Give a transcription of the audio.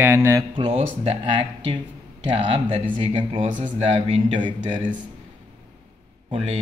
Can close the active tab, that is, you can close the window if there is only.